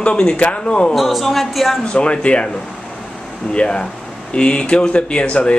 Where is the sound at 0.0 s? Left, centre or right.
Left.